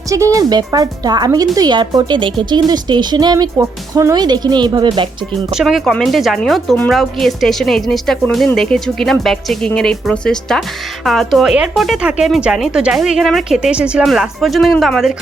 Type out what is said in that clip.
চেকিংয়ের ব্যাপারটা আমি কিন্তু এয়ারপোর্টে দেখেছি, কিন্তু স্টেশনে আমি কখনোই দেখিনি এইভাবে ব্যাগ চেকিং। আমাকে কমেন্টে জানিও তোমরাও কি স্টেশনে এই জিনিসটা কোনোদিন দেখেছো কিনা, ব্যাগ চেকিংয়ের এই প্রসেসটা। তো এয়ারপোর্টে থাকে আমি জানি। তো যাই হোক, এখানে আমরা খেতে এসেছিলাম, লাস্ট পর্যন্ত কিন্তু আমাদের।